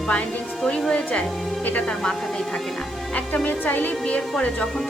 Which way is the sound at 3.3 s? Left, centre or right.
Left.